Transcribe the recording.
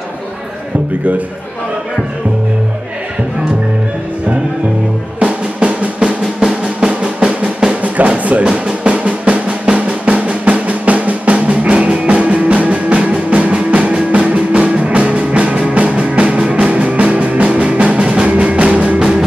It'll be good. It's can't say.